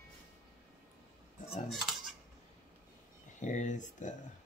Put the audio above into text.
Here's the